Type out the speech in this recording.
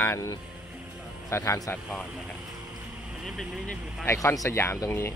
าน สาทรนะฮะ ไอคอนสยามตรงนี้